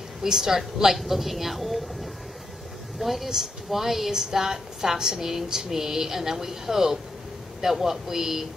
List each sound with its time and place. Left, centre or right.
0.2 s a woman's voice: centre
3.0 s a woman's voice: centre